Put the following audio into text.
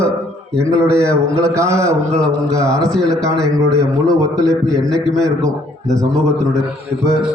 எங்களுடைய உங்களுக்காக உங்கள் அரசியலுக்கான எங்களுடைய முழு ஒத்துழைப்பு என்றைக்குமே இருக்கும். இந்த சமூகத்தினுடைய ஒத்துழைப்பு.